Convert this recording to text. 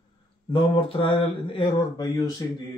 No more trial and error by using the